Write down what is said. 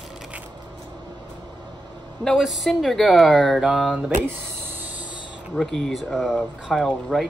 Noah Syndergaard on the base. Rookies of Kyle Wright.